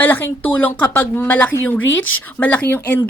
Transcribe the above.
Malaking tulong kapag malaki yung reach, malaki yung